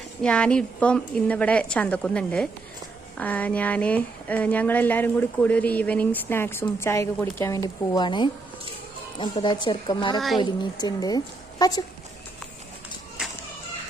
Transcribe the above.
ഞാനിപ്പം ഇന്നിവിടെ ചന്തക്കുന്നുണ്ട്. ഞങ്ങളെല്ലാവരും കൂടി ഒരു ഈവനിങ് സ്നാക്സും ചായയൊക്കെ കുടിക്കാൻ വേണ്ടി പോവാണ്. അപ്പോൾ ഇതാ ചെറുക്കന്മാരൊക്കെ ഒരുങ്ങിയിട്ടുണ്ട്. പച്ചു.